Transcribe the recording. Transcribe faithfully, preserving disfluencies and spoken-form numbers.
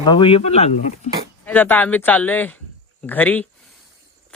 बघू, हे पण लागलो. आता आम्ही चाललोय घरी.